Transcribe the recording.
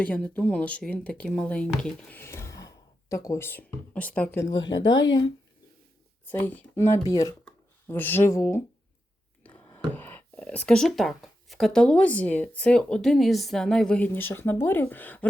Я не думала, що він такий маленький. Так ось так він виглядає. Цей набір вживу. Скажу так, в каталозі це один із найвигідніших наборів.